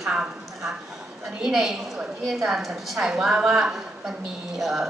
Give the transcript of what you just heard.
ทำนะคะ อันนี้ในส่วนที่อาจารย์ฉัตรชัยว่ามันมี